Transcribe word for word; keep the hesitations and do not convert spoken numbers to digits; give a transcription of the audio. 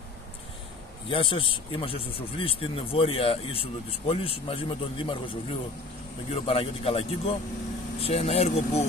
Γεια σας, είμαστε στο Σουφλί, στην βόρεια είσοδο της πόλης, μαζί με τον Δήμαρχο Σουφλίου, τον κύριο Παναγιώτη Καλακίκο, σε ένα έργο που